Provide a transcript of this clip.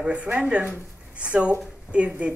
Referendum. So if they